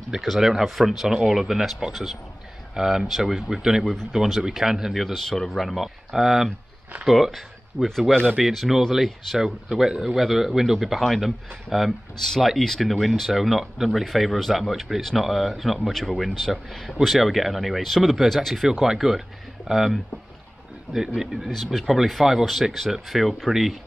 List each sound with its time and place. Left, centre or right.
0.2 s speech: centre
5.0 s speech: centre
12.6 s speech: centre
18.7 s speech: centre
21.1 s speech: centre